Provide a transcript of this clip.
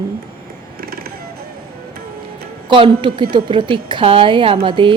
কণ্টকিত প্রতীক্ষায় আমাদের।